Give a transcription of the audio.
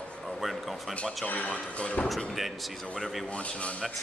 Or where to go and find what job you want, or go to recruitment agencies or whatever you want, you know, and that's